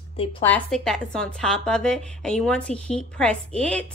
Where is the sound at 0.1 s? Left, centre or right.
Centre.